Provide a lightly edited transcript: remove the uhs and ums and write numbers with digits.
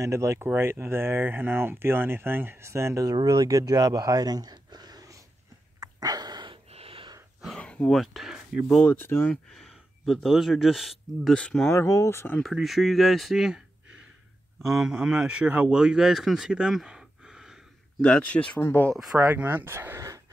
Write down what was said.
Landed like right there, and I don't feel anything. Sand does a really good job of hiding what your bullet's doing. But those are just the smaller holes, I'm pretty sure you guys see. I'm not sure how well you guys can see them. That's just from bullet fragments.